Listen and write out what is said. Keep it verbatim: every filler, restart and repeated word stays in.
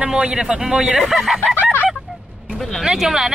Nam mô Di Đà Phật, Nam mô Di Đà Phật. Nói chung là.